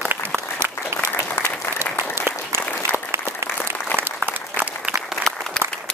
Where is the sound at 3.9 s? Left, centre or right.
Right.